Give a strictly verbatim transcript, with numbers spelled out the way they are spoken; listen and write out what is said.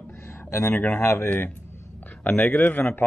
And then you're gonna have a, a negative and a positive.